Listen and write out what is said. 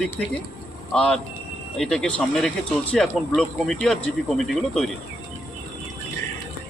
দিক থেকে। আর এটাকে সামনে রেখে চলছি। এখন ব্লক কমিটি আর জিপি কমিটিগুলো তৈরি।